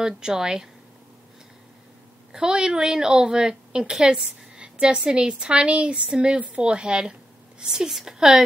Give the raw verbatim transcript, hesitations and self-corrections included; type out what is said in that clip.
Joy. Chloe leaned over and kissed Destiny's tiny, smooth forehead. She's perfect.